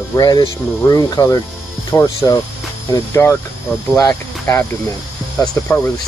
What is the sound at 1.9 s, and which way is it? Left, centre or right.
Speech, left.